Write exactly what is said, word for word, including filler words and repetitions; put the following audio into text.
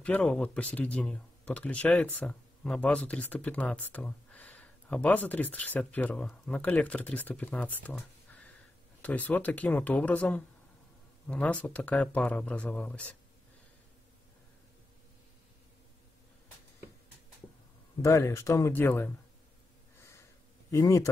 Первого вот посередине подключается на базу триста пятнадцатого, а база триста шестьдесят первого на коллектор триста пятнадцатого. То есть вот таким вот образом у нас вот такая пара образовалась. Далее, что мы делаем? Эмиттер.